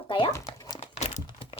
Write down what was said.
볼까요?